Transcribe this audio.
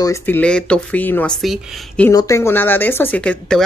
Estileto fino así, y no tengo nada de eso, así que te voy a